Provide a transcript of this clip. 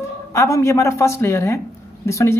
अब हम ये हमारा फर्स्ट लेयर है, this one is.